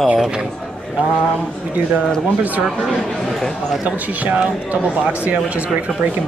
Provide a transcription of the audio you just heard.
Oh, okay. We do the one Berserker, double Chixiao, double Baxia, which is great for breaking